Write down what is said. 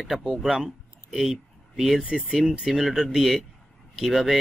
একটা প্রোগ্রাম এই PLCSIM simulator দিয়ে কিভাবে